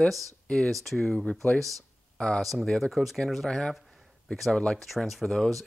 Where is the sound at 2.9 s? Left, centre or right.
Centre.